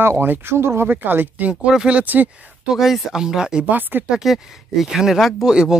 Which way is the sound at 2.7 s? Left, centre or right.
Centre.